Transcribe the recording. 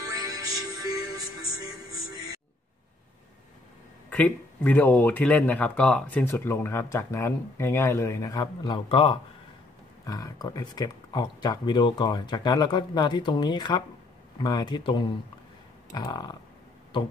คลิปวิดีโอที่เล่นนะครับ ก็สิ้นสุดลงนะครับ จากนั้นง่ายๆเลยนะครับ เราก็ กด escape ออกจากวิดีโอก่อน จากนั้นเราก็มาที่ตรงนี้ครับ มาที่ตรง